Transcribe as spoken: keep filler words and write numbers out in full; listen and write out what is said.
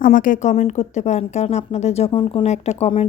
আমাকে কমেন্ট করতে পারেন, কারণ আপনাদের যখন কোনো একটা কমেন্ট।